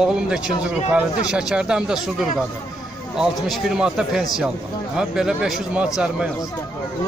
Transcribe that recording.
Oğlum da ikinci qrup əlildir, şəkərdə həm də sudurqadır. 61 manata pensiya alır. Ha, belə 500 manat cərimə yazdı.